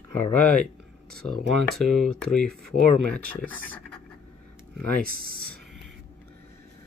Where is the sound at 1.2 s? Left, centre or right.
Left.